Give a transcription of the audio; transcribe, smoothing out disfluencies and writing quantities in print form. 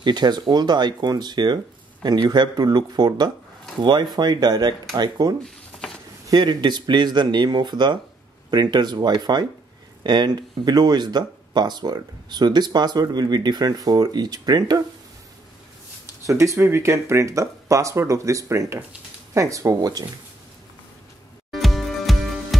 It has all the icons here and you have to look for the Wi-Fi Direct icon. Here it displays the name of the printer's Wi-Fi and below is the password. So this password will be different for each printer. So this way we can print the password of this printer. Thanks for watching.